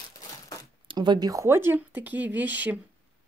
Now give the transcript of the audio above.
в обиходе такие вещи.